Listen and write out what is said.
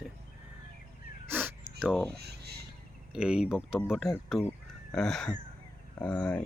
তো এই বক্তব্যটা একটু।